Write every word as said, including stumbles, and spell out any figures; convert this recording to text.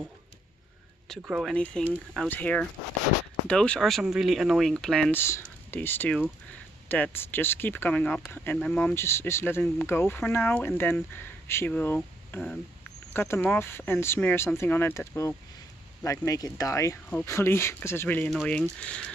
To grow anything out here. Those are some really annoying plants, these two, that just keep coming up, and my mom just is letting them go for now, and then she will um, cut them off and smear something on it that will like make it die, hopefully, because it's really annoying.